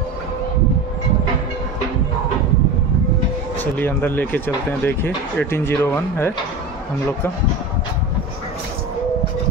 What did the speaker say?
चलिए अंदर लेके चलते हैं। देखिए 1801 है हम लोग का।